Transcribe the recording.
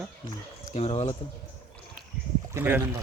Camera ভালো তো, cameraman.